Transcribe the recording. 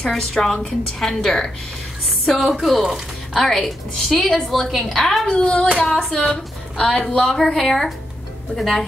Her a strong contender. So cool. All right, she is looking absolutely awesome. I love her hair. Look at that.